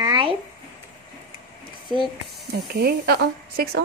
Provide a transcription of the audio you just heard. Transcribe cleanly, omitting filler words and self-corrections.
5, 6. Okay. Uh-oh. 6.